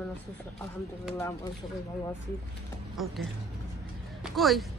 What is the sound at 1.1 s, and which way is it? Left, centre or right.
Speech, centre.